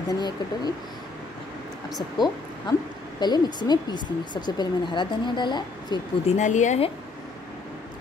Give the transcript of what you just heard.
धनिया एक कटोरी। अब सबको हम पहले मिक्सी में पीस लेंगे। सबसे पहले मैंने हरा धनिया डाला है, फिर पुदीना लिया है।